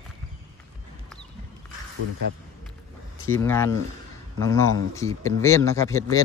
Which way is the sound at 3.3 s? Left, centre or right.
Centre.